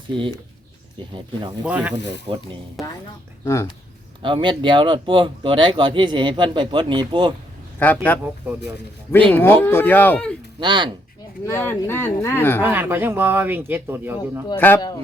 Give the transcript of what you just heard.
ที่สิให้พี่น้องที่เพิ่นไปปลดหนี้ อ่า เอาเม็ดเดียวรถปูตัวใดก่อนที่สิให้เพิ่นไปปลดหนี้ปู ครับครับ หกตัวเดียวนี่ครับ วิ่งหกตัวเดียว นั่น นั่นนั่นนั่น เพราะงานก็ยังบอกว่าวิ่งเจ็ดตัวเดียวอยู่เนาะ ครับ